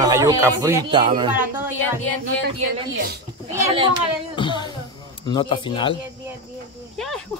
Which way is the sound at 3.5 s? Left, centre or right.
Centre.